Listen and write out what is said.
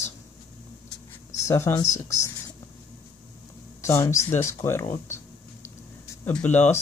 7/6 times the square root plus.